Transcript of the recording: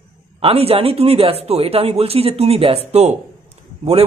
আমি জানি তুমি ব্যস্ত, এটা আমি বলছি যে তুমি ব্যস্ত বলে।